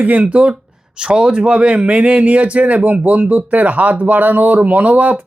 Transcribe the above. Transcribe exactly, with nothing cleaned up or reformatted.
কিন্তু সহজভাবে মেনে নিয়েছেন এবং বন্ধুত্বের হাত বাড়ানোর মনোভাব।